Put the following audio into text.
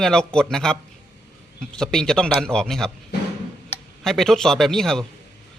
มื่อเรากดนะครับ สปริงจะต้องดันออกนี่ครับ ให้ไปทดสอบแบบนี้ครับ